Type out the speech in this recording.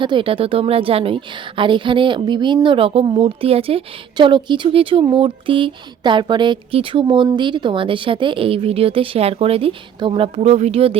এটা তো তোমরা জানোই। আর এখানে বিভিন্ন রকম মূর্তি আছে। চলো কিছু কিছু মূর্তি, তারপরে কিছু মন্দির তোমাদের সাথে এই ভিডিওতে শেয়ার করে দিই, তোমরা পুরো ভিডিও।